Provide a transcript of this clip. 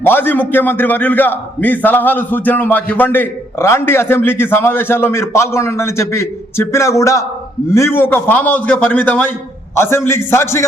మాజీ ముఖ్యమంత్రి వర్యులుగా మీ సలహాలు సూచనలు మాకు ఇవ్వండి, రాండి అసెంబ్లీకి సమావేశాల్లో మీరు పాల్గొనండి అని చెప్పినా కూడా నీవు ఒక ఫామ్ హౌస్గా పరిమితమై అసెంబ్లీకి సాక్షిగా.